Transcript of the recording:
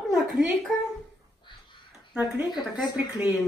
Наклейка. Наклейка такая приклеена.